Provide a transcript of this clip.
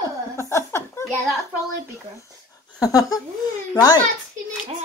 Yeah, that's probably be gross. Right.